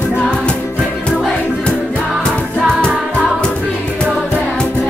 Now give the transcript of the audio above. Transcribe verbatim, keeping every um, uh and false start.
Night, take it away to the dark side. I wanna be your left.